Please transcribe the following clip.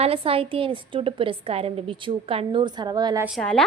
ബാലസാഹിത്യ ഇൻസ്റ്റിറ്റ്യൂട്ട് പുരസ്കാരം ലഭിച്ചു. കണ്ണൂർ സർവകലാശാല.